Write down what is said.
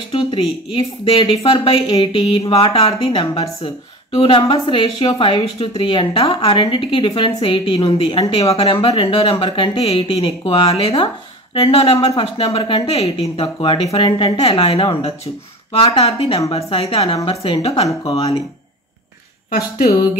To 3. If they differ by 18, what are the numbers? Two numbers ratio 5:3 అంట. ఆ రెండిటికి difference 18 ఉంది. అంటే ఒక నెంబర్ రెండో నెంబర్ కంటే 18 ఎక్కువ, లేదా రెండో number first number కంటే 18 తక్కువ. డిఫరెంట్ అంటే ఎలా అయినా ఉండొచ్చు. What are the numbers? అయితే ఆ నెంబర్స్ ఏంటో కనుక్కోవాలి. ఫస్ట్.